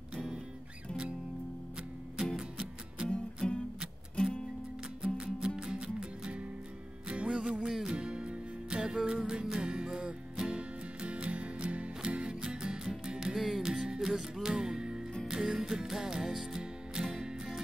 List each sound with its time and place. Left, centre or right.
2.3 s music: centre
3.4 s music: centre
5.1 s music: centre
10.5 s music: right